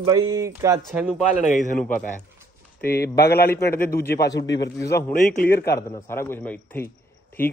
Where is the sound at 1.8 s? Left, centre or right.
Left.